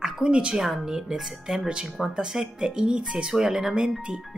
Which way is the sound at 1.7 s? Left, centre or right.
Centre.